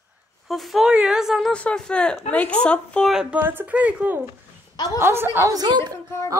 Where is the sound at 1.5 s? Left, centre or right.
Centre.